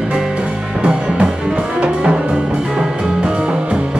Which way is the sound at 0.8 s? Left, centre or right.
Right.